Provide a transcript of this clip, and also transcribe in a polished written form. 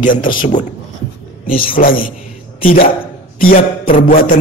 Tersebut. Ini saya ulangi, tidak tiap perbuatan.